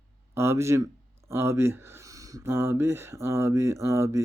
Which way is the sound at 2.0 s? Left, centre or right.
Right.